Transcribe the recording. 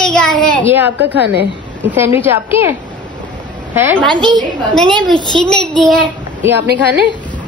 ये आपका खाना है, ये सैंडविच आपके हैं? हैं? मैंने बिस्किट दे दिए। ये आपने खाने?